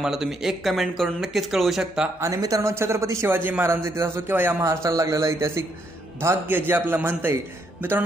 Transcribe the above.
मला तुम्ही एक कमेंट करून नक्कीच कळवू शकता. आणि मित्रांनो, छत्रपती शिवाजी महाराजांचा इतिहास असो किंवा या महाराष्ट्राला लागलेला ऐतिहासिक भाग्य जे आपल्याला म्हणता येईल मित्रांनो.